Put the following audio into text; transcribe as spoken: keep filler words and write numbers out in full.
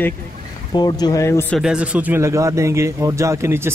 एक पोर्ट जो है उस डेजर्ट स्विच में लगा देंगे और जाके नीचे।